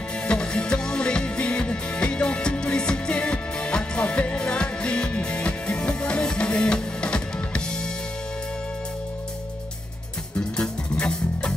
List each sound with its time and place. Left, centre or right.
0.3 s music: centre
10.5 s music: centre